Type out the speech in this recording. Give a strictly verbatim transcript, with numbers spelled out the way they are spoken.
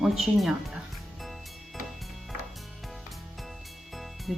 Оченята.